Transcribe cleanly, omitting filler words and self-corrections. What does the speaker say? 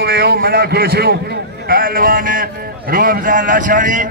ويو ملاکڙو شروع. پهلوان روح افزا لاشاري.